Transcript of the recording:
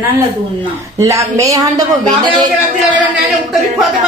ගෙනල්ලා දුන්නා. මේ අහන්නකෝ වෙන ළමයෝ කියලා තියලා වැඩක් නෑනේ උත්තර.